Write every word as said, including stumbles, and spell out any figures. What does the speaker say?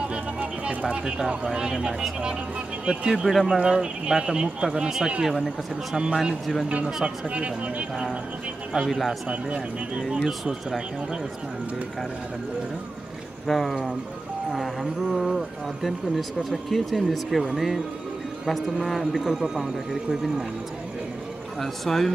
कतै बाध्यता भएर नै माग्छ र त्यो विडम्बनाबाट मुक्त गर्न सकियो भने कसैले सम्मानित जीवन जिउन सक्छ कि भन्ने एउटा अभिलाषाले हामीले यो सोच राख्यौँ र यसमा हामीले कार्य आरम्भ गऱ्यौँ। र हाम्रो अध्ययनको निष्कर्ष के चाहिँ निस्क्यो भने वास्तवमा विकल्प पाउँदाखेरि कोही पनि माग्न चाहँदैन। स्वाभिमान।